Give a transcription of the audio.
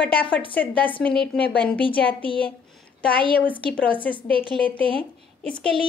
फटाफट से 10 मिनट में बन भी जाती है। तो आइए उसकी प्रोसेस देख लेते हैं। इसके लिए।